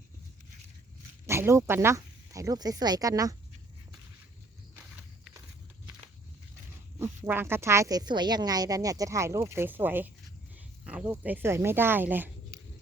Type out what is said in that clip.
ถ่ายรูปกันเนาะถ่ายรูปสวยๆกันเนาะ วางกระชายสวยๆยังไงแล้วเนี่ยจะถ่ายรูปสวยๆ หารูปสวยๆไม่ได้เลย